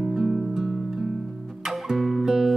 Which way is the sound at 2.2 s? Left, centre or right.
Centre.